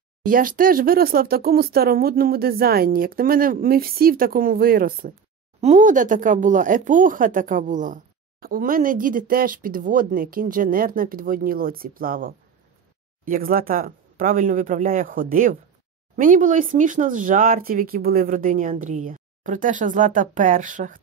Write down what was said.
Я ж теж виросла в такому старомодному дизайні, як на мене, ми всі в такому виросли. Мода така була, епоха така була. У мене дід теж підводник, інженер на підводній лодці плавав. Як Злата правильно виправляє, ходив. Мені було й смішно з жартів, які були в родині Андрія. Про те, що Злата перша,